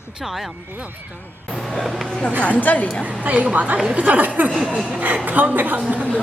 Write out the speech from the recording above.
진짜 아예 안 보여, 진짜로. 야, 안 잘리냐? 아, 이거 맞아? 이렇게 잘라. 가운데가 안 나는데.